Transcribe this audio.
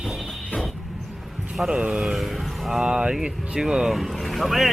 차를, 이게 지금.